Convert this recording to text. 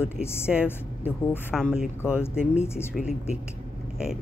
It serves the whole family because the meat is really big and